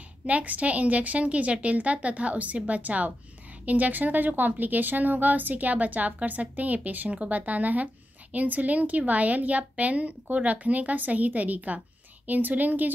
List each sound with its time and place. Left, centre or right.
0.3 s a woman's voice: right